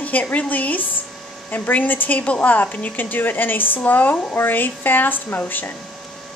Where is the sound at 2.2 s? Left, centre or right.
Left.